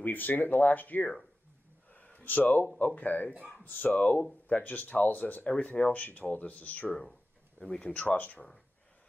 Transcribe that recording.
We've seen it in the last year. So, okay, so that just tells us everything else she told us is true, and we can trust her.